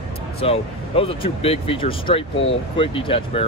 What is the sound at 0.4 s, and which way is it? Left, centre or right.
Speech, centre.